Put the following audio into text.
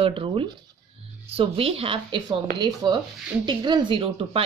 Third rule. So we have a formula for integral 0 to pi.